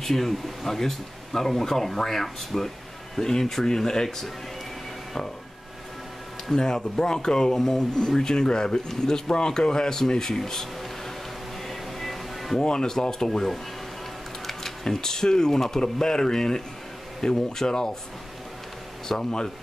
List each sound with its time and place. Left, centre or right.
0.0 s speech: centre
6.5 s speech: left
7.5 s speech: centre
8.1 s speech: left
11.6 s music: centre
12.5 s speech: left
14.4 s camera: centre
14.9 s speech: centre
19.0 s speech: left